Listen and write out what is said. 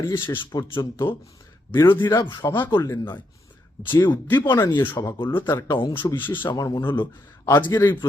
শেষ পর্যন্ত বিরোধীরা সভা করলেন নয়, যে উদ্দীপনা নিয়ে সভা করলো তার একটা অংশ বিশেষ আমার মনে হলো আজকের এই।